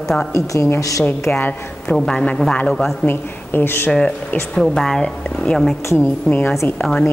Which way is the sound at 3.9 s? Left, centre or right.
Centre.